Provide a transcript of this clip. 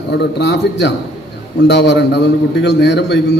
അവിടെ traffic jam ഉണ്ടാവാറുണ്ട്. അതുകൊണ്ട് കുട്ടികൾ നേരം വൈകുന്നു.